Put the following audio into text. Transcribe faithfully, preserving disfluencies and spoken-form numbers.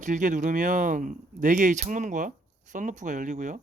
길게 누르면 네 개의 창문과 썬루프가 열리고요.